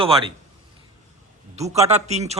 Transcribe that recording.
বাড়ি 2 কাঠা 3 6।